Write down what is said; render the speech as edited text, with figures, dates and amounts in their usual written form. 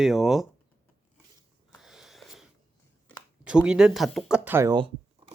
종이는 다 똑같아요.